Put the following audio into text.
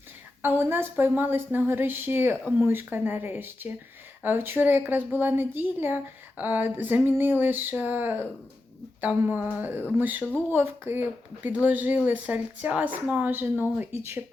А у нас поймалась на горищі мишка нарешті. Вчора якраз була неділя, замінили ж там мишоловки, підложили сальця смаженого і чекаємо.